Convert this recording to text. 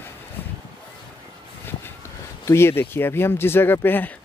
तो ये देखिए अभी हम जिस जगह पे हैं।